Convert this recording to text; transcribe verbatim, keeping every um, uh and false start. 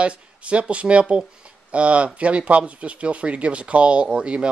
Simple, simple. Uh, if you have any problems, just feel free to give us a call or email.